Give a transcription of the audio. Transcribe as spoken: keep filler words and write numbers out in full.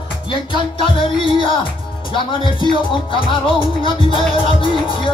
Y en cantadería, ya amaneció con Camarón a mi vera.